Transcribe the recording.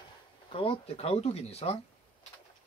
革って買う時にさ。